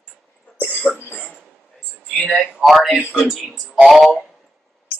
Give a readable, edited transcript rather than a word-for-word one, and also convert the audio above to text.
Okay, so DNA, RNA, and proteins all